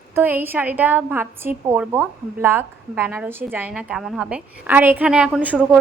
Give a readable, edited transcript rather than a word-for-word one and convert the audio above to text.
তো এই শাড়িটা ভাবছি পরবো, ব্ল্যাক বেনারসি, জানি না কেমন হবে। আর এখানে এখন শুরু।